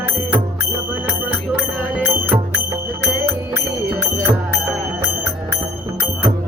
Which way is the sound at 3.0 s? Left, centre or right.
Right.